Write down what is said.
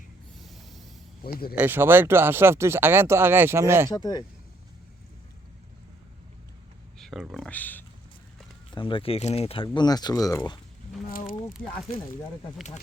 এই সবাই একটু আশরাফ তুই আগায় তো, আগায় সামনে। একসাথে। সর্বনাশ। আমরা কি এখানেই থাকবো না চলে যাব? না, ও কি আসে নাই যার কাছে?